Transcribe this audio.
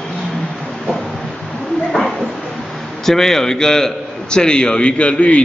这边有一个，这里有一个绿。